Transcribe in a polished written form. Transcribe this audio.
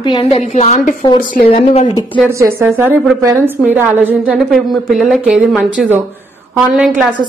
అండి, ఎట్లాంటి ఫోర్స్ లేదని వాళ్ళు డిక్లేర్ చేసేసారు. ఇప్పుడు పేరెంట్స్ మీరే ఆలోచించండి, మీ పిల్లలకి ఏది మంచిదో. Online classes.